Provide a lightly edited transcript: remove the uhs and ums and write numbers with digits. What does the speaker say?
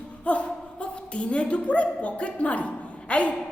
ওফ ওফ, দিনে দুপুরে পকেট মারি। এই।